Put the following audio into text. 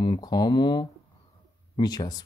کامو میچسبونیم.